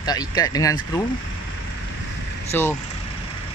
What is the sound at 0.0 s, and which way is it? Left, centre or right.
Speech, centre.